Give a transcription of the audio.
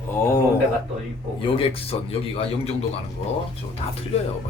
그런 데가 또 있고. 여객선 여기가 영종도 가는 거 저 다 틀려요.